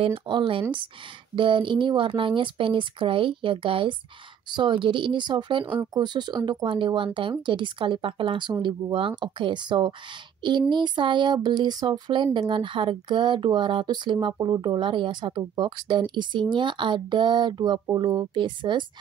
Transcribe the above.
Olens, dan ini warnanya Spanish Grey ya guys. So, jadi ini softlens khusus untuk one day one time, jadi sekali pakai langsung dibuang. Oke, so ini saya beli softlens dengan harga $250 ya satu box, dan isinya ada 20 pieces.